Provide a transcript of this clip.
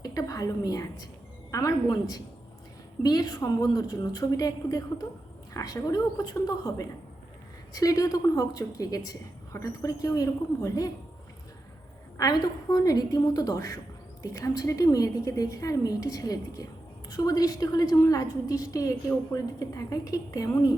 একটা ভালো মেয়ে আছে, আমার বোনঝি, বিয়ের সম্বন্ধের জন্য। ছবিটা একটু দেখো তো, আশা করি ও পছন্দ হবে না। ছেলেটিও তখন হকচকিয়ে গেছে, হঠাৎ করে কেউ এরকম বলে? আমি তখন রীতিমতো দর্শক। দেখলাম ছেলেটি মেয়ের দিকে দেখে আর মেয়েটি ছেলের দিকে। শুভদৃষ্টি হলে যেমন লাজুক দৃষ্টি একে অপরের দিকে তাকায়, ঠিক তেমনই।